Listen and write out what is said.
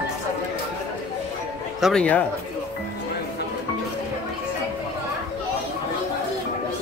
சாப்பிடுங்க.